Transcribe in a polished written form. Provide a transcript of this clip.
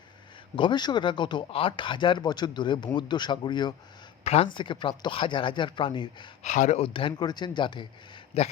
গবেষকরা গত ৮,০০০ বছর ধরে ভূমধ্যসাগরীয় ফ্রান্স থেকে প্রাপ্ত হাজার হাজার প্রাণীর হাড় অধ্যয়ন করেছেন, যাতে দেখা।